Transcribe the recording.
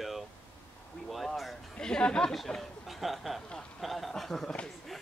We What? are. Show.